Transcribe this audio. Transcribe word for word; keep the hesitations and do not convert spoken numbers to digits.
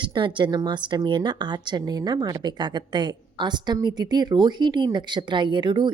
ಕೃಷ್ಣ ಜನ್ಮಾಷ್ಟಮಿಯನ್ನ ಆಚರಣೆಯನ್ನ ಮಾಡಬೇಕಾಗತ್ತೆ. ಅಷ್ಟಮಿ ತಿಥಿ ರೋಹಿಣಿ ನಕ್ಷತ್ರ ಎರಡು.